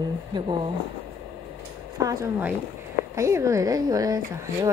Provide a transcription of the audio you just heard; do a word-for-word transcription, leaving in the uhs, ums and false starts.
有個花樽位。但一入到嚟咧，呢個咧就係一個。